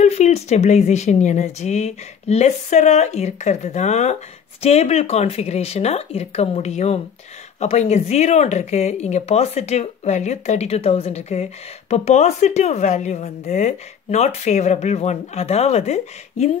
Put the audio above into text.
Field stabilisation energy லெஸ்ஸராக இருக்கிறது தான் stable கான்ஃபிகரேஷனாக இருக்க முடியும். அப்போ இங்கே ஜீரோன் இருக்குது, இங்கே பாசிட்டிவ் வேல்யூ 32,000 இருக்குது. இப்போ பாசிட்டிவ் வேல்யூ வந்து not favourable one, அதாவது இந்த